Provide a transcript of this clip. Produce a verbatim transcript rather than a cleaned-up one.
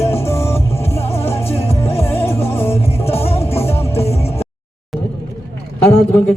Arad.